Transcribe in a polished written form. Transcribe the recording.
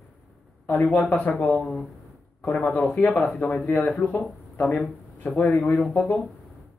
Al igual pasa con hematología, para citometría de flujo, también se puede diluir un poco.